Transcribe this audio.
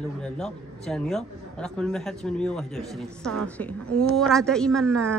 الأولى لا الثانية، رقم المحل 821. صافي، وراه دائما.